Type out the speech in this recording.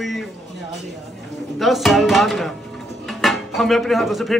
10 साल बाद ना हमें अपने हाथों से फिर।